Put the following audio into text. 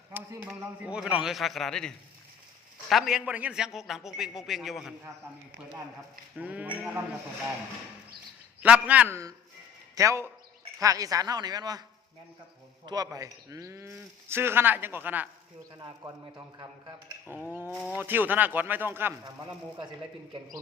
ลองซิมเบิ่งลองซิม โอ้ยพี่น้องเอ้ยคักขนาดนี้นี่ตำเองบ่ได้ยินเสียงโคกดังโป้งเป้งโป้งเป้งอยู่ว่าหั่น ครับตำเองเปิดร้านครับ อืม งานลำจะเปิดร้าน รับงานแถวภาคอีสานเฮานี่แม่นบ่ แม่นครับผม ทั่วไป ชื่อคณะหยังก่อคณะ ทิวธนากรไม้ทองคำครับ โอ้ทิวธนากรไม้ทองคำ หมอลำหมู่กับศิลปินแก่นคู